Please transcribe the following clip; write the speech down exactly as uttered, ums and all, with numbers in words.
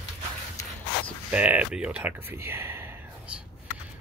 It's bad videography.